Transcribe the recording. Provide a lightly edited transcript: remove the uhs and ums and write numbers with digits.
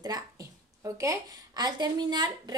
E, ¿ok? Al terminar,